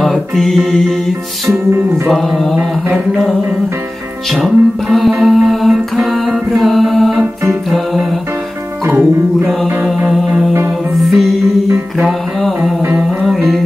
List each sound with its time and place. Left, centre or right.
0.0 s music: centre
2.0 s mantra: centre
2.5 s mantra: centre
4.3 s music: centre
8.8 s music: right
10.1 s music: centre